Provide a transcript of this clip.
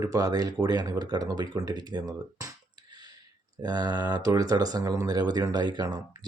ഒരു പാതയിൽ കൂടിയാണ് ഇവർ കടന്നു പോയിക്കൊണ്ടിരിക്കുന്നത്. തൊഴിൽ തടസ്സങ്ങളും നിരവധി ഉണ്ടായി കാണാം.